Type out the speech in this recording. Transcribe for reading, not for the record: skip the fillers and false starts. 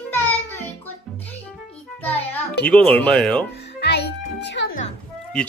신발도 입고 있어요. 이건 얼마예요? 아, 2,000원.